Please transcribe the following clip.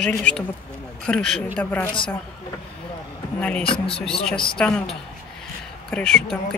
Жили, чтобы к крыше добраться на лестницу. Сейчас станут, крышу там.